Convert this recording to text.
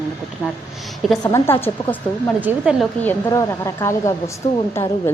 అనుకుంటున్నారు. ఇక సమంత చెప్పుకొస్తూ మన జీవితంలోకి ఎందరో రకరకాలుగా వస్తూ ఉంటారు,